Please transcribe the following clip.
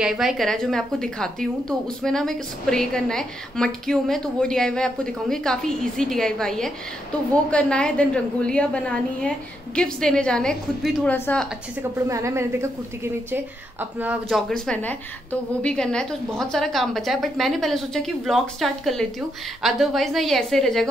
DIY करा है जो मैं आपको दिखाती हूँ। तो उसमें ना हमें स्प्रे करना है मटकियों में, तो वो DIY आपको दिखाऊंगी, काफ़ी ईजी DIY है, तो वो करना है। Then रंगोलियाँ बनानी है, गिफ्ट्स देने जाना है, खुद भी थोड़ा सा अच्छे से कपड़ों में आना है। मैंने देखा कुर्ती के नीचे अपना जॉगर्स पहना है, तो वो भी करना है। तो बहुत सारा काम बचा है, बट मैंने पहले सोचा कि व्लॉग स्टार्ट कर लेती हूँ, अदरवाइज ना ये ऐसे रह जाएगा।